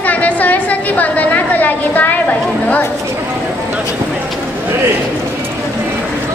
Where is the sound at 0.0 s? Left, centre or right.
Left.